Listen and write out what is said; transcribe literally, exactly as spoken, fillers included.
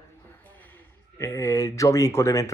E Giovinco deve entrare.